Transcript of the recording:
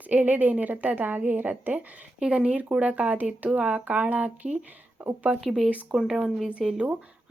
ಎಳೆದೇನಿರುತ್ತೆ ಅದು ಹಾಗೇ ಇರುತ್ತೆ. ಈಗ ನೀರು ಕೂಡ ಕಾದಿತ್ತು. ಆ ಕಾಳು ಹಾಕಿ ಉಪ್ಪಾಕಿ ಬೇಯಿಸ್ಕೊಂಡ್ರೆ ಒಂದು ವಿಸಿಲು.